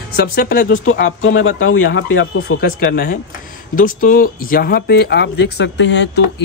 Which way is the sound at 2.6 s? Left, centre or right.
Left.